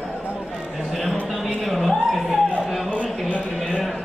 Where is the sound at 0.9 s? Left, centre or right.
Centre.